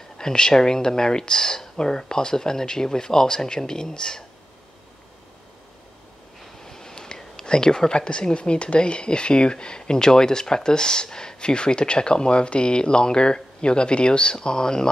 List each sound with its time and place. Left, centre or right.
0.2 s speech: centre
6.6 s speech: centre